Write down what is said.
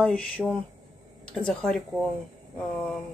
Еще Захарику.